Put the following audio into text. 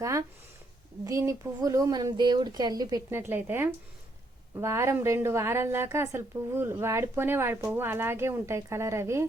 దీని పువ్వులు మనం దేవుడికి అల్లి పెట్టినట్లయితే వారం 2 వారాల దాకా అసలు పువ్వులు వాడిపోనే వాడిపోవు, అలాగే ఉంటాయి కలర్ అవి.